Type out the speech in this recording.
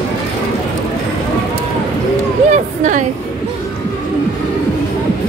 Yes, nice.